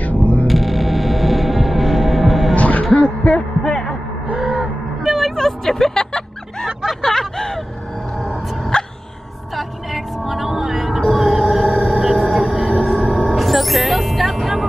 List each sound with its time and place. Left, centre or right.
0.0 s music: left
0.5 s vehicle: centre
2.5 s music: left
3.6 s music: centre
5.0 s vehicle: centre
5.3 s music: centre
6.9 s a sound: centre
8.7 s music: left
9.6 s music: centre; by 13.4 s right
13.4 s music: centre